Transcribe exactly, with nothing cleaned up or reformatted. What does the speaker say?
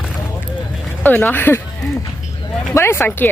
เออเนาะ ไม่ได้สังเกต